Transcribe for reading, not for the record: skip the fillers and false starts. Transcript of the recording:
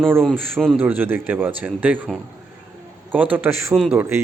মনোরম সৌন্দর্য দেখতে পাচ্ছেন। দেখুন কতটা সুন্দর এই।